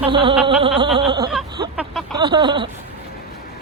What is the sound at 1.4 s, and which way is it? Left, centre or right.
Vehicle, centre.